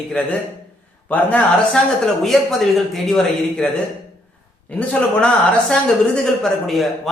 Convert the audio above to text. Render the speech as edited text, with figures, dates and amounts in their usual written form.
இருக்கிறது. பாருங்க, அரசாங்கத்துல உயர் பதவிகள் தேடி வர இருக்கிறது. இன்னும் சொல்ல போனா அரசாங்க விருதுகள் பெறக்கூடிய.